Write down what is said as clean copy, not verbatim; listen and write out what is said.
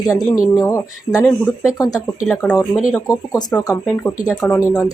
ಅಂದರೆ ನೀನು ನನ್ನನ್ನು ಹುಡುಕ್ಬೇಕು ಅಂತ ಕೊಟ್ಟಿಲ್ಲ ಕಣೋ, ಅವ್ರ ಮೇಲಿರೋ ಕೋಪಕ್ಕೋಸ್ಕರ ಕಂಪ್ಲೇಂಟ್ ಕೊಟ್ಟಿದ್ಯಾ ಕಣೋ ನೀನು ಅಂತ.